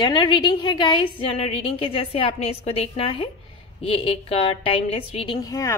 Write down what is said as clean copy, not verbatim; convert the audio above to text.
General reading है guys, general reading के जैसे आपने इसको देखना है। ये एक टाइमलेस रीडिंग है।